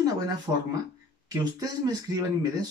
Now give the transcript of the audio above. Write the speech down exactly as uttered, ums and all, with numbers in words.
Una buena forma que ustedes me escriban y me den.